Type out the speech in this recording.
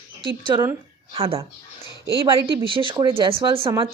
শিবচরণ হাদা। এই বাড়িটি বিশেষ করে জয়সওয়াল সমাজ।